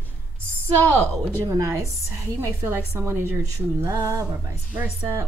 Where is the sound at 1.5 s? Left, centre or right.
Right.